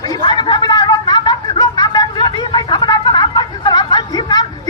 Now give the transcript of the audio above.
ฝีพายกันแทบไม่ได้ร่องน้ำแดงร่องน้ำแดงเรือดีไม่ธรรมดาสนามไปสนามไปทีมงาน